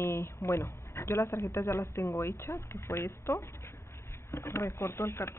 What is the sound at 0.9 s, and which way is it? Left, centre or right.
Speech, left.